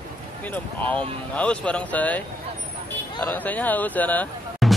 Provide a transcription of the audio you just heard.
Minum. Om, haus barongsai. Barongsainya haus sana.